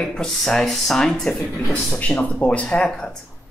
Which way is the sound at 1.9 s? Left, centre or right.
Left.